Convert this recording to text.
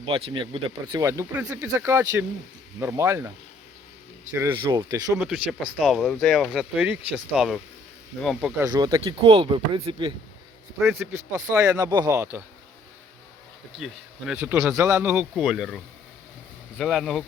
Бачимо, як буде працювати. Ну, в принципі, закачуємо нормально. Через жовтий. Що ми тут ще поставили? Ну, це я вже той рік ще ставив. Я вам покажу. Отакі колби, в принципі, спасає набагато. Такі, вони ще теж зеленого кольору. Зеленого.